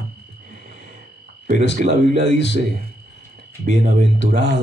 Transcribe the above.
Pero es que la Biblia dice, bienaventurado.